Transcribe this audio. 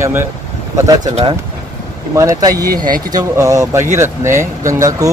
हमें पता चला कि मान्यता ये है कि जब भगीरथ ने गंगा को